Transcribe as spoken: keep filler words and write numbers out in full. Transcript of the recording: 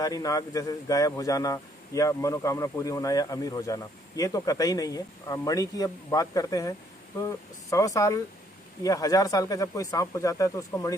नाग जैसे गायब हो जाना या मनोकामना पूरी होना या अमीर हो जाना, ये तो कतई नहीं है। मणि की अब बात करते हैं तो सौ साल या हजार साल का जब कोई सांप हो जाता है तो उसको मणि।